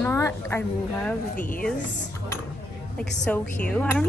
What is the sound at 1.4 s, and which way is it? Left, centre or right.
Speech, left.